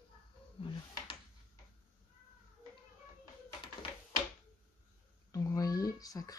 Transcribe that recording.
Voilà. Donc vous voyez, ça crée.